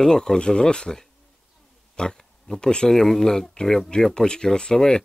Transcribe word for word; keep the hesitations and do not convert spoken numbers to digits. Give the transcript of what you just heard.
Щенок, он же взрослый. Так. Ну пусть на нем на две, две почки ростовые.